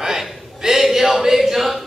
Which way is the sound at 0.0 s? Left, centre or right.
Centre.